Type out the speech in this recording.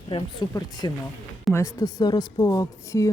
Прям супер ціна. Местос зараз по акції.